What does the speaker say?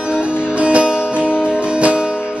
(no speech)